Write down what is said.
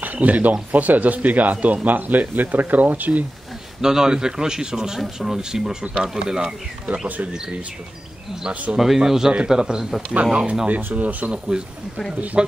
Scusi Don, forse ha già spiegato, ma le tre croci? No, le tre croci sono il simbolo soltanto della Passione di Cristo. Ma venivano usate per rappresentazioni? Ma no, sono questi.